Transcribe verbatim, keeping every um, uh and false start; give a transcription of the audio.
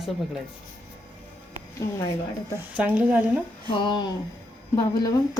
असं पकडायचं. माय गॉड, आता चांगलं झालं ना? हो, बाबूला पण.